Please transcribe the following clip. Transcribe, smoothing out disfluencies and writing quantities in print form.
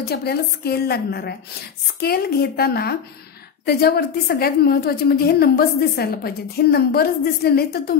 आपल्याला स्केल लागणार आहे. स्केल घेताना त्याच्यावरती सगळ्यात महत्वाचे म्हणजे हे नंबर्स दिसायला पाहिजेत. हे नंबर्स दिसले नाही तर.